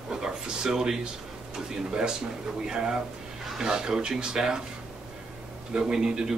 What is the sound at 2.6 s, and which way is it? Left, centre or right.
Speech, centre.